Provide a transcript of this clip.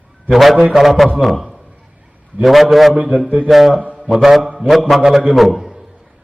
तेव्हाच्याही काळापासनं जेव्हा जेव्हा मी जनतेच्या मधात मत मागायला गेलो.